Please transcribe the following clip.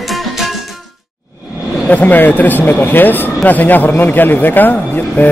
Έχουμε τρεις συμμετοχές, ένας 9 χρονών και άλλοι 10.